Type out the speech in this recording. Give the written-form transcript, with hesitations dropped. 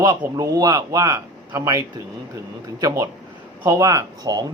ว่าผมรู้ว่าทำไมถึงจะหมด เพราะว่าของ